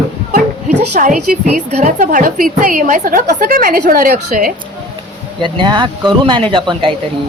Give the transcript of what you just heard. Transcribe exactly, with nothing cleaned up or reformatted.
पण हिच्या शाळेची फीस, घराचं भाडं, फ्रीजचा E M I, सगळं कसं काय मॅनेज होणार आहे अक्षय? यज्ञा, करू मॅनेज आपण काहीतरी.